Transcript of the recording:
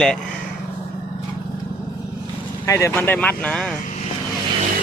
แหละ ให้แต่มันได้มัดนะ